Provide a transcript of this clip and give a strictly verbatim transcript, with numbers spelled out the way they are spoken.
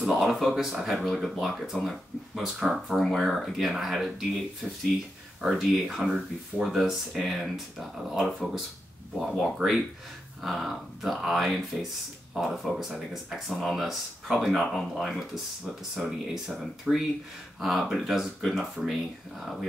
So the autofocus, I've had really good luck. It's on the most current firmware. Again, I had a D eight fifty or a D eight hundred before this, and uh, the autofocus, while, while great, uh, the eye and face autofocus I think is excellent on this. Probably not online with this with the Sony A seven three, uh, but it does good enough for me. Uh, we